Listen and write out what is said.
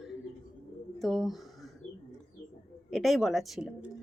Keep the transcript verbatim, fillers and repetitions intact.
তো এটাই বলার ছিল।